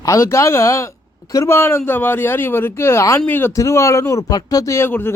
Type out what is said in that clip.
அதுக்காக கிருபானந்த வாரியார் இவருக்கு ஆன்மீக திருவாளர்னு ஒரு பட்டத்தையே கொடுத்துருக்காரு.